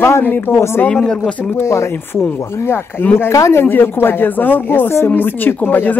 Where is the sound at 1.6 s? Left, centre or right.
Left.